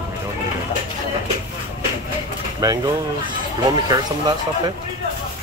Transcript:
We don't need any. Mangoes. You want me to carry some of that stuff, babe?